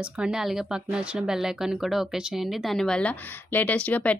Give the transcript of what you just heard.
చేసుకోండి. అలాగే పక్కన వచ్చిన బెల్ ఐకాన్ కూడా ఓకే చేయండి. దానివల్ల లేటెస్ట్గా పెట్టే